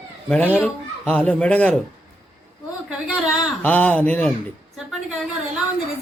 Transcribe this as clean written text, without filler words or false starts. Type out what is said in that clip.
Madam గారు, hello madam గారు. ఓ కవి గారా? నేనే అండి. చెప్పండి కవి గారు, ఎలా ఉంది?